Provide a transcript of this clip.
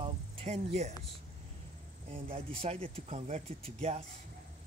10 years, and I decided to convert it to gas.